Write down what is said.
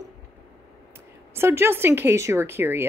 So just in case you were curious,